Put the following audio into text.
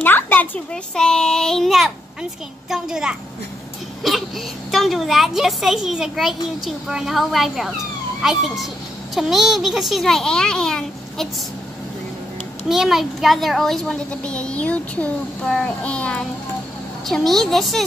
Not BadTuber, say no. I'm just kidding. Don't do that. Don't do that. Just say she's a great YouTuber in the whole wide world. I think she, to me, because she's my aunt, and it's me and my brother always wanted to be a YouTuber, and to me, this is.